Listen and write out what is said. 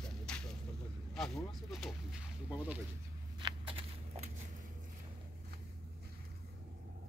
А, ну у нас это толк. Поводок одеть.